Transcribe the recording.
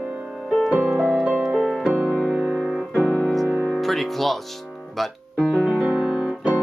Pretty close, but.